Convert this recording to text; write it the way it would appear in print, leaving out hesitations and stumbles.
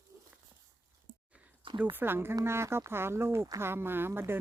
ดูฝรั่งข้างหน้าก็พาลูกพาหมามาเดิน